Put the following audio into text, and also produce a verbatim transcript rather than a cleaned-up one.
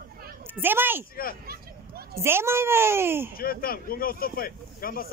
Вземай! Вземай, бе! Чуе там, Гунга, отстъпвай. Гамба.